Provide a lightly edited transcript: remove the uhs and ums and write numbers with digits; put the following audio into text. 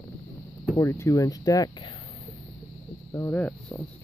42-inch deck. That's about it. So.